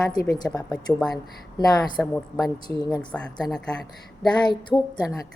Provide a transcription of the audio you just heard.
ที่เป็นฉบับปัจจุบัน หน้าสมุดบัญชีเงินฝากธนาคารได้ทุกธนาคาร